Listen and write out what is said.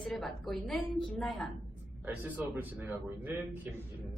를 맡고 있는 김나현, RC 수업을 진행하고 있는.